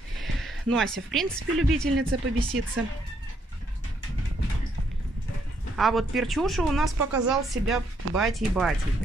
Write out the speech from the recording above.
Ну, Ася, в принципе, любительница побеситься. А вот Перчуша у нас показал себя батей-батей.